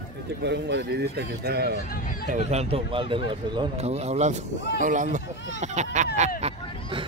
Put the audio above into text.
Este fue un madridista que está hablando mal del Barcelona. Hablando.